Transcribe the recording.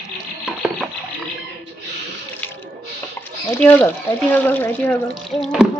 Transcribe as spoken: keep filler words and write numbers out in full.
ভাইটি হৈ গ'ল, ভাইটি হৈ গ'ল, ভাইটি হৈ গ'ল।